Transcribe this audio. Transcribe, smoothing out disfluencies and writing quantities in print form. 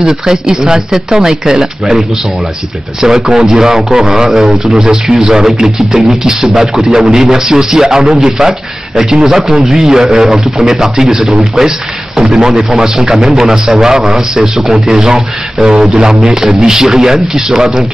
De presse, il sera 7h, Michael. Ouais, nous serons là, s'il plaît. C'est vrai qu'on dira encore toutes nos excuses avec l'équipe technique qui se bat du côté Yaoundé. Merci aussi à Arnaud Guefak qui nous a conduit en toute première partie de cette revue de presse. Complément d'information quand même, bon à savoir, hein, c'est ce contingent de l'armée nigériane qui sera donc